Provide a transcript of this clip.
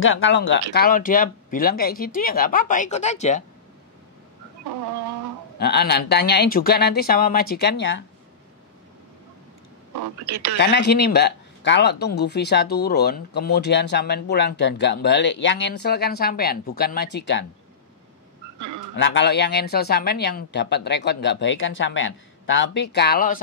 Enggak, kalau enggak, Begitu. Kalau dia bilang kayak gitu ya nggak apa-apa, ikut aja. Oh. Nah, tanyain juga nanti sama majikannya. Oh, begitu ya. Karena gini, Mbak, kalau tunggu visa turun, kemudian sampean pulang dan nggak balik, yang cancel kan sampean, bukan majikan. Nah, kalau yang cancel sampean, yang dapat record nggak baik kan sampean. Tapi kalau